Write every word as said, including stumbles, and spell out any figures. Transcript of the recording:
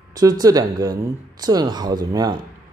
就是这两个人正好怎么样？